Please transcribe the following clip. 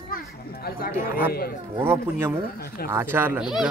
అలా పూర్వపుణ్యము ఆచార్యుల అనుగ్రహం.